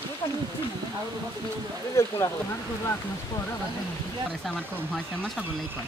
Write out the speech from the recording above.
আমার গরু 8 মাস পর আবার আমার কম হয়েছে, আমার সকলেই কয়।